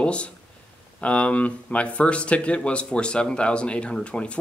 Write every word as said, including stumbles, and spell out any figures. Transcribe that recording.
Um, my first ticket was for seven thousand eight hundred twenty-four.